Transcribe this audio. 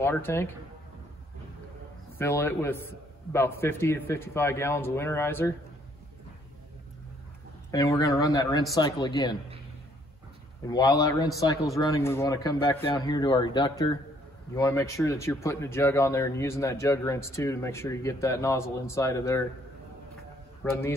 Water tank. Fill it with about 50 to 55 gallons of winterizer. And then we're gonna run that rinse cycle again. And while that rinse cycle is running, we wanna come back down here to our eductor. You wanna make sure that you're putting a jug on there and using that jug rinse too to make sure you get that nozzle inside of there. Run these.